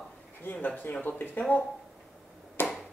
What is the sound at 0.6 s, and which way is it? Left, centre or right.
Speech, left.